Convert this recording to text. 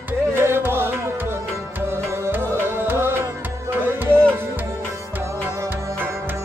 دیوان۔